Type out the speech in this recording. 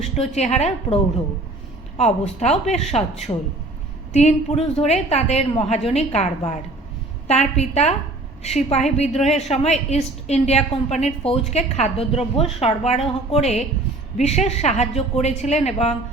চেহারার প্রৌঢ়, অবস্থাও বেশ সচ্ছল। তিন পুরুষ ধরে তাদের মহাজনী কারবার। তার পিতা সিপাহী বিদ্রোহের সময় ইস্ট ইন্ডিয়া কোম্পানির ফৌজকে খাদ্যদ্রব্য সরবরাহ করে বিশেষ সাহায্য করেছিলেন এবং